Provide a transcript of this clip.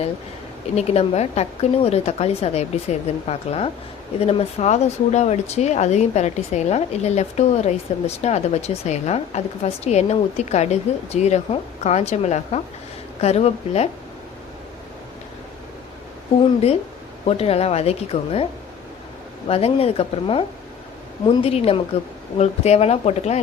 இன்றைக்கி நம்ம டக்குன்னு ஒரு தக்காளி சாதம் எப்படி செய்கிறதுன்னு பார்க்கலாம். இது நம்ம சாதம் சூடாக வடித்து அதையும் பெரட்டி செய்யலாம். இல்லை left over rice இருந்துச்சுன்னா அதை வச்சு செய்யலாம். அதுக்கு ஃபஸ்ட்டு எண்ணெய் ஊற்றி கடுகு, ஜீரகம், காஞ்ச மிளகாய், கருவேப்பிலை, பூண்டு போட்டு நல்லா வதக்கிக்கோங்க. வதங்கினதுக்கப்புறமா முந்திரி நமக்கு உங்களுக்கு தேவைன்னா போட்டுக்கலாம்.